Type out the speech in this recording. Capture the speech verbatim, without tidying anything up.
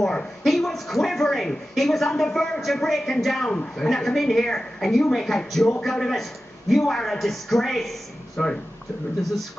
He was quivering. He was on the verge of breaking down. And I come in here and you make a joke out of it. You are a disgrace. Sorry, this is.